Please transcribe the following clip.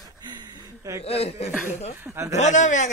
ধরে আমি।